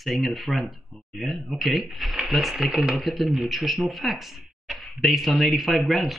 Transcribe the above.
Saying at the front. Oh, yeah, okay. Let's take a look at the nutritional facts. Based on 85 grams.